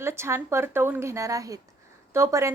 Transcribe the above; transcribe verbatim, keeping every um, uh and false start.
छान परतवून घेणार आहेत. तोपर्यंत.